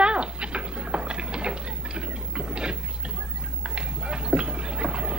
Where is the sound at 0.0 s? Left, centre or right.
Right.